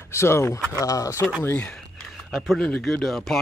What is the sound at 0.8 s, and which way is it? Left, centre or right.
Speech, left.